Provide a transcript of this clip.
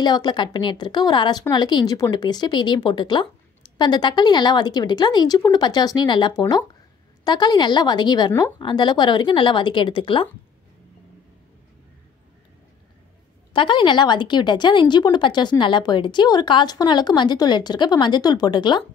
வாக்கில் கட் பண்ணி எடுத்துருக்கேன். ஒரு அரை ஸ்பூன் அளவுக்கு இஞ்சி பூண்டு பேஸ்ட்டு இப்போ இதையும் போட்டுக்கலாம். இப்போ அந்த தக்காளி நல்லா வதக்கி விட்டுக்கலாம். அந்த இஞ்சி பூண்டு பச்சை வாசனையும் நல்லா போகணும். தக்காளி நல்லா வதங்கி வரணும். அந்த அளவுக்கு வர வரைக்கும் நல்லா வதக்கி எடுத்துக்கலாம். தக்காளி நல்லா வதக்கி விட்டாச்சு. அந்த இஞ்சி பூண்டு பச்சை வாசனை நல்லா போயிடுச்சு. ஒரு 1/4 ஸ்பூன் அளவுக்கு மஞ்சத்தூள் எடுத்துருக்கேன். இப்போ மஞ்சத்தூள் போட்டுக்கலாம்.